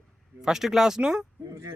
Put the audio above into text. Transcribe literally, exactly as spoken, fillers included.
First క్లాస్ను.